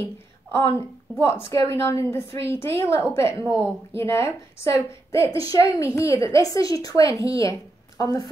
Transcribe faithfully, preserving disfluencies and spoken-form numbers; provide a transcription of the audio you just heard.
On what's going on in the three D a little bit more, you know. So they, they show me here that this is your twin here on the